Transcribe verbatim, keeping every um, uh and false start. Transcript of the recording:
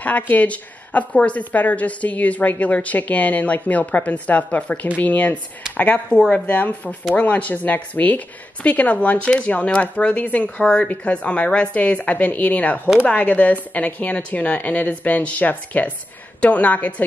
package. Of course, it's better just to use regular chicken and like meal prep and stuff, but for convenience, I got four of them for four lunches next week. Speaking of lunches, y'all know I throw these in cart because on my rest days, I've been eating a whole bag of this and a can of tuna, and it has been chef's kiss. Don't knock it till